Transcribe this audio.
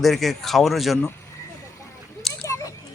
ওদেরকে খাওয়ানোর জন্য।